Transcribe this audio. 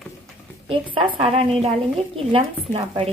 एक साथ सारा नहीं डालेंगे कि लम्स ना पड़े।